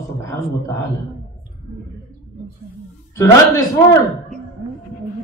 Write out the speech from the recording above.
Subhanahu wa ta'ala to run this world.